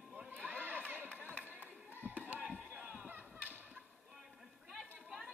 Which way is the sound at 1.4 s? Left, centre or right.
Right.